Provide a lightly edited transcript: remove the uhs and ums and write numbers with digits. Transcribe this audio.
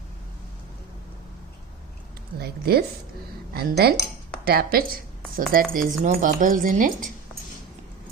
Like this, and then tap it so that there is no bubbles in it.